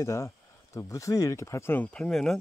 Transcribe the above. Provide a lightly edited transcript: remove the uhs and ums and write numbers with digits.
또 무수히 이렇게 발품을 팔면은.